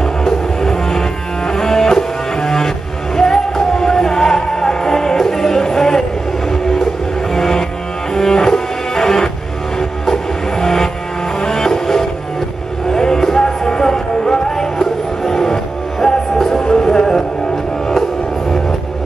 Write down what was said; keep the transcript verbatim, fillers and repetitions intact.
Yeah, woman, I can't feel a thing. I ain't passing from the right, but passing to the left.